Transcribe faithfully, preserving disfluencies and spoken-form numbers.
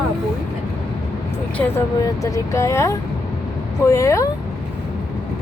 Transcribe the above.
아, 보이네. 붙여서 보여드릴까요? 보여요?